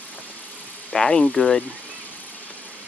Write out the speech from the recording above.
That ain't good.